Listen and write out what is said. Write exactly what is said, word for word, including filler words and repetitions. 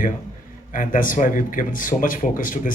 Here, and that's why we've given so much focus to this.